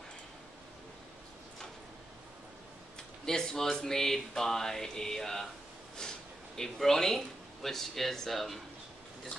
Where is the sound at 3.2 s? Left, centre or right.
Centre.